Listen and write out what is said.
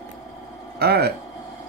Alright.